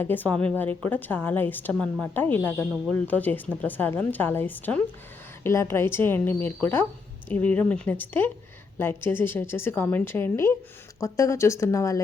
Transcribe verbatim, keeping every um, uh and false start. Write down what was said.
అలాగే స్వామివారికి కూడా చాలా ఇష్టం అన్నమాట. ఇలాగ నువ్వులతో చేసిన ప్రసాదం చాలా ఇష్టం. ఇలా ట్రై చేయండి మీరు కూడా. ఈ వీడియో మీకు నచ్చితే లైక్ చేసి, షేర్ చేసి, కామెంట్ చేయండి. కొత్తగా చూస్తున్న వాళ్ళ.